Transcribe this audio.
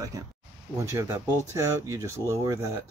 Second. Once you have that bolt out, you just lower that